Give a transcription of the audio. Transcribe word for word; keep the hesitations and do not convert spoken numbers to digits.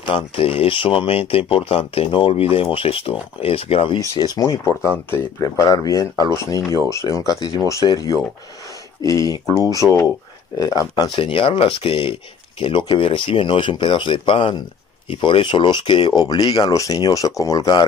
Es sumamente importante, no olvidemos esto, es gravísimo, es muy importante preparar bien a los niños en un catecismo serio, e incluso eh, a, a enseñarles que, que lo que reciben no es un pedazo de pan, y por eso los que obligan a los niños a comulgar.